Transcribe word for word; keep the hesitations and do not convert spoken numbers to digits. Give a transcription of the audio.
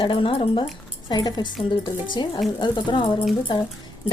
தடவுனா ரொம்ப side effects வந்துக்கிட்டு இருந்துச்சு. அது அதுக்கப்புறம் அவர் வந்து த.